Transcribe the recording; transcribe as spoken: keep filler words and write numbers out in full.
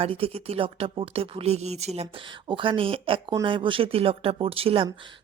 বাড়ি থেকে তিলকটা পরতে ভুলে গিয়েছিলাম, ওখানে এক কোনায় বসে তিলকটা পরছিলাম।